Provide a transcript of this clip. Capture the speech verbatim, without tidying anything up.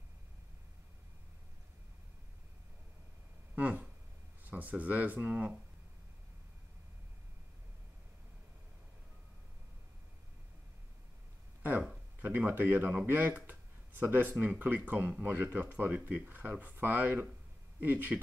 Mm, sam se zeznuo. Evo, kad imate jedan objekt, sa desnim klikom možete otvoriti help file i čitati.